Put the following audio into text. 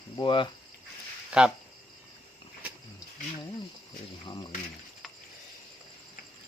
บัว ครับ โอ้ยหอมกว่านี้